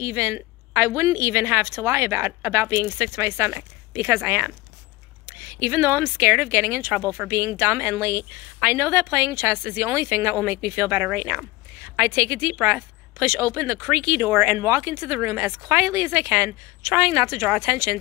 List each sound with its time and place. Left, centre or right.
0.0 s a woman's voice: right
4.2 s speech: right
5.4 s a woman's voice: right
10.9 s speech: right
12.1 s a woman's voice: right
12.5 s speech: right
13.2 s a woman's voice: right